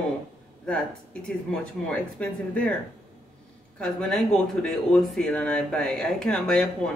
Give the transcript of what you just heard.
That it is much more expensive there. Because when I go to the wholesale and I buy, I can't buy a pound.